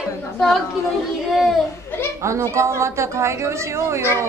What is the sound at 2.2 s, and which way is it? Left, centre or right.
A woman's voice, right.